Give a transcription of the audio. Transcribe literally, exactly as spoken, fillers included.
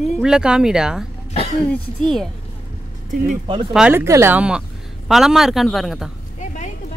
உள்ள காமிடா. பழுக்கல. ஆமா, பழமா இருக்கான்னு பாருங்க தான்.